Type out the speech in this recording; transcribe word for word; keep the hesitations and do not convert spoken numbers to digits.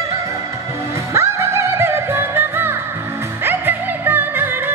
मान के दिल का कहा मैं कहीं का ना।